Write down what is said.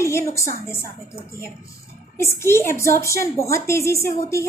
लिए नुकसानदेह साबित होती है। इसकी एब्जॉर्प्शन बहुत तेज़ी से होती है।